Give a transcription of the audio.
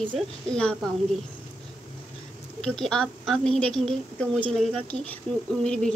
चीज़ें ला पाऊँगी, क्योंकि आप नहीं देखेंगे तो मुझे लगेगा कि मेरी वीडियो।